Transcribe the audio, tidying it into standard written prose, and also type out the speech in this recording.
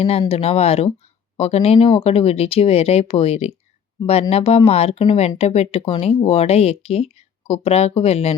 నందున వారు ఒకనిని ఒకడు విడిచి వేరైపోయిరి. బర్నబా మార్కును వెంటబెట్టుకొని ఓడ ఎక్కి కుప్రాకు వెళ్ళెను.